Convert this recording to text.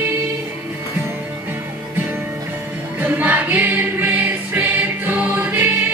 Gimagin ri·sritodi.